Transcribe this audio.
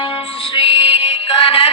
Shri.